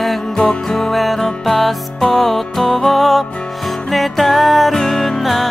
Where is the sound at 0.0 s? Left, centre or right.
Centre.